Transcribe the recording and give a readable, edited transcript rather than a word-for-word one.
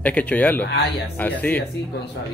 Es que choyalo. Ay, así, así, así, con suavidad.